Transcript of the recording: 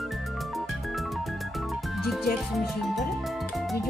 Zigzag machine पर। ये जो